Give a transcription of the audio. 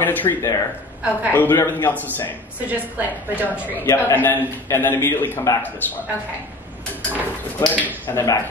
Going to treat there. Okay. But we'll do everything else the same. So just click, but don't treat. Yep, okay. And then immediately come back to this one. Okay. So click, and then back.